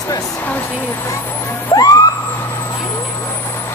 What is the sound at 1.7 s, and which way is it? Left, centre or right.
Vehicle, left.